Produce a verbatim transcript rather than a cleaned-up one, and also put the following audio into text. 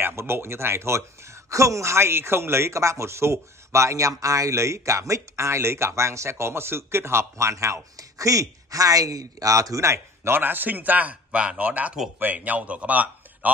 Một bộ như thế này thôi. Không hay không lấy các bác một xu. Và anh em ai lấy cả mic, ai lấy cả vang sẽ có một sự kết hợp hoàn hảo khi hai à, thứ này nó đã sinh ra và nó đã thuộc về nhau rồi các bác ạ.